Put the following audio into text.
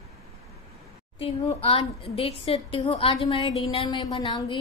हो आज देख सकते हो, आज मैं डिनर में बनाऊंगी।